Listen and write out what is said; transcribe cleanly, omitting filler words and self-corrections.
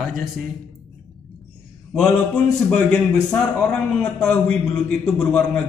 Aja sih. Walaupun sebagian besar orang mengetahui belut itu berwarna